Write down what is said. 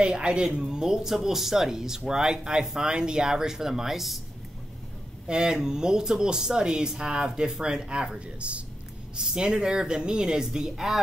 I did multiple studies where I find the average for the mice, and multiple studies have different averages. Standard error of the mean is the